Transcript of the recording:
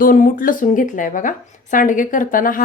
2 मूठ लसूण घेतलाय बघा. सांडगे करताना हा.